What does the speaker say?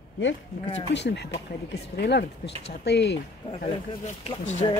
ياك ما كتبغيش المحبق، هذه كتبغي الأرض باش تعطي. تطلق.